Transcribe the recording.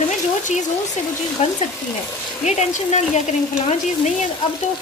में जो चीज़ हो उससे वो चीज़ बन सकती है। ये टेंशन ना लिया करें फलां चीज़ नहीं है। अब तो।